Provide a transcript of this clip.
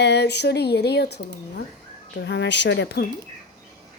Şöyle yere yatalım lan. Dur hemen şöyle yapalım.